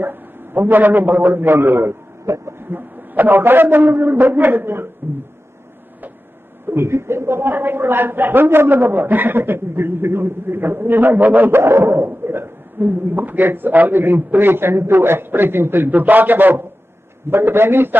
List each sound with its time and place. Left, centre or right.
0.0 s a man's voice: right
2.6 s a man's voice: right
6.7 s a woman's voice: right